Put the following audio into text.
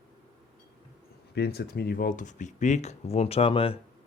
500 mV peak peak. Włączamy.